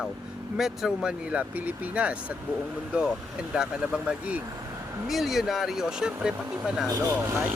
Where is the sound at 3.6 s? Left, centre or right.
Centre.